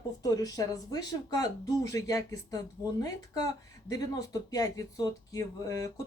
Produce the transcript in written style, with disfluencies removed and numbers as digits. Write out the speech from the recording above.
Повторю ще раз, вишивка, дуже якісна двонитка, 95%